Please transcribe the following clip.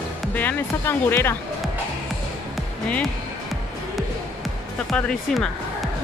Vean esta cangurera. Está padrísima.